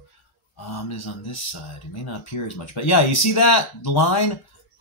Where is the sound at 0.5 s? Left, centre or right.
Left.